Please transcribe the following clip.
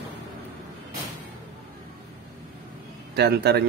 Dan ternyata.